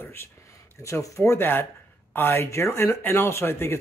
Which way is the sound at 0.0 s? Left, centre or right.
Left.